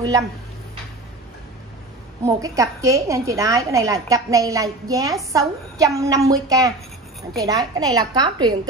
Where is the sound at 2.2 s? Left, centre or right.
Centre.